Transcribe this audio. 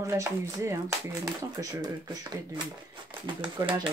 Là, je l'ai usé, hein, parce qu'il y a longtemps que je fais du bricolage.